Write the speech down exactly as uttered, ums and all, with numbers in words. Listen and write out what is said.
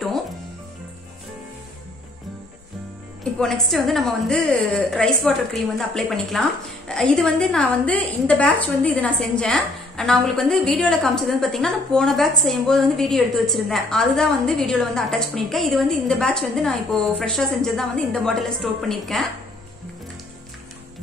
இப்போ நெக்ஸ்ட் வந்து நம்ம வந்து rice water cream வந்து அப்ளை பண்ணிக்கலாம். இது வந்து நான் வந்து இந்த பேட்ச் வந்து இது நான் செஞ்சேன். நான் உங்களுக்கு வந்து வீடியோல காமிச்சது வந்து பாத்தீங்கன்னா நான் போன பேட்ச் செய்யும் போது வந்து வீடியோ எடுத்து வச்சிருந்தேன். அதுதான் வந்து வீடியோல வந்து அட்டாச் பண்ணிருக்கேன். இது வந்து இந்த பேட்ச் வந்து நான் இப்போ ஃப்ரெஷ்ஷா செஞ்சதுதான் வந்து இந்த பாட்டில ஸ்டோர் பண்ணிருக்கேன்.